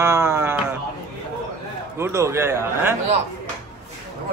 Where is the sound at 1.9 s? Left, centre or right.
Centre.